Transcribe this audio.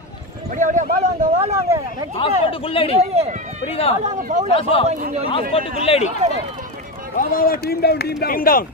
ஓடியா ஓடியா, பால் வாங்க, பால் வாங்க. ஆஃப் கோர்ட்டுக்குள்ள அடி, புரியுதா? ஆஃப் கோர்ட்டுக்குள்ள அடி. வா வா வா, team down, team down, team down.